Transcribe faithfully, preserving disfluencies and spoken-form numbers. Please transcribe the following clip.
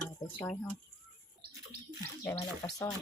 ไปซอยเฮา ได้มาแล้วก็ซอย